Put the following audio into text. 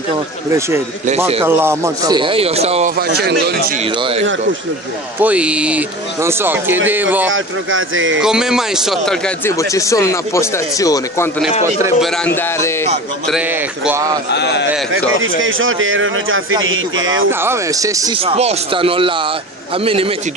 Le sedie, manca là, manca là. Sì, io stavo facendo il giro, ecco. Poi, non so, chiedevo come mai sotto al gazebo c'è solo una postazione, quando ne potrebbero andare 3, 4, ecco. Perché dice che i soldi erano già finiti. No, vabbè, se si spostano là, almeno metti.